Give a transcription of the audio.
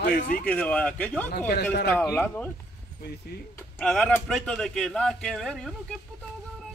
Pues sí, que se vaya. Que yo, como que le estaba hablando, ¿eh? Pues sí. Agarran pleitos de que nada que ver. Yo no, qué puta vas a ver.